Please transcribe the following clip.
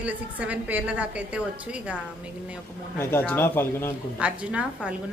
6-7 పేర్ల దాకా అయితే వచ్చు. ఇక మిగిలిన ఒక 3 4 అర్జున ఫల్గుణ అనుకుంటా. అర్జున, ఫల్గుణ.